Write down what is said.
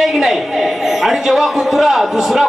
की नाही? आणि जेव्हा कुत्रा दुसरा.